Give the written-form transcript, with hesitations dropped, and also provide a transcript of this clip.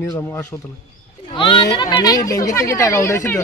নিয়ে যাবো হাসপাতালে। আমি ব্যাংকের থেকে টাকা উঠেছি।